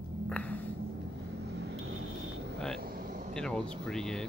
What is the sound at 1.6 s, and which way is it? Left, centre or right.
Vehicle, right.